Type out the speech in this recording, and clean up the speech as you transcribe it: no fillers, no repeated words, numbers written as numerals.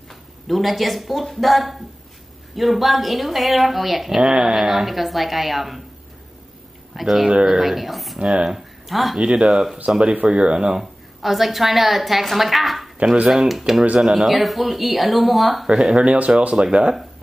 Do not just put that your bag anywhere. Oh yeah, can you put it on because like I can't with my nails. Yeah. Huh? You did somebody for your ano. I was like trying to text. I'm like, ah. Can Roseanne Be ano? careful, ano mo ha? Her nails are also like that?